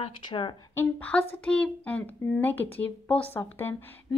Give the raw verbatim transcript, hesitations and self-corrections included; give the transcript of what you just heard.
Structure in positive and negative, both of them.